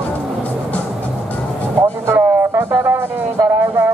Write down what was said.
本日も東京ドームにご来場。